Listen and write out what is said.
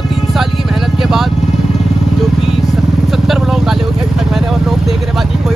3 साल की मेहनत के बाद जो कि 70 ब्लॉग डाले होंगे अभी तक मैंने, और लोग देख रहे, बाकी कोई।